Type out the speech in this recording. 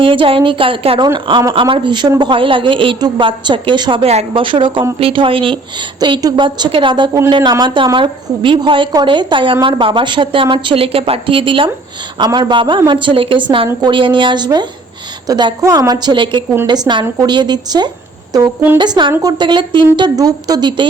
নিয়ে যায়নি, কারণ আমার ভীষণ ভয় লাগে এইটুক বাচ্চাকে, সবে 1 বছরও কমপ্লিট হয়নি, তো এইটুক বাচ্চাকে রাধাকুণ্ডে নামাতে আমার খুবই ভয় করে। তাই আমার বাবার সাথে আমার ছেলেকে পাঠিয়ে দিলাম। আমার বাবা আমার ছেলেকে স্নান করিয়ে নিয়ে আসবে। তো দেখো আমার ছেলেকে কুণ্ডে স্নান করিয়ে দিচ্ছে। তো কুণ্ডে স্নান করতে গেলে 3টে ডুব তো দিতেই।